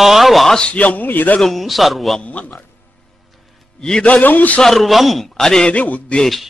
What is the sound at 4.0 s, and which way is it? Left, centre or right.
Speech, left.